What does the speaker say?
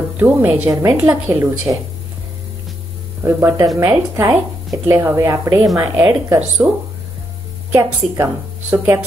બધું મેજરમેન્ટ લખેલું છે. હવે બટર મેલ્ટ થાય એટલે હવે આપણે એમાં એડ કરશું કેપ્સિકમ. સો.